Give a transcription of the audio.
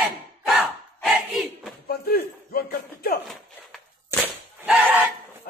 NKRI. Infanteri Juang Kartika. Darat.